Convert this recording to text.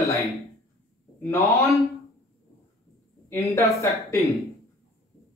Line, non intersecting.